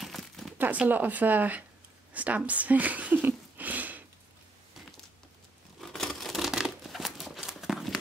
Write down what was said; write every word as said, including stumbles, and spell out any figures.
That's a lot of uh, stamps.